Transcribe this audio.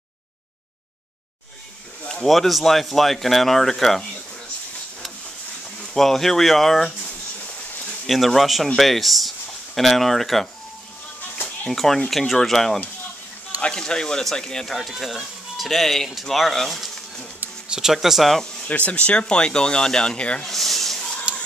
What is life like in Antarctica? Well, here we are in the Russian base in Antarctica, in King George Island. I can tell you what it's like in Antarctica today and tomorrow. So check this out. There's some SharePoint going on down here.